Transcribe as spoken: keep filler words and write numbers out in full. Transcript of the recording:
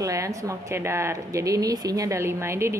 Smoked cheddar. Jadi ini isinya ada lima. Ini.